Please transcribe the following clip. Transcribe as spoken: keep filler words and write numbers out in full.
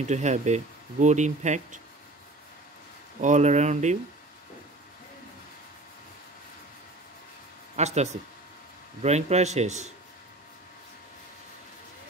To have a good impact all around you. আসতেছি, drawing প্রায় শেষ।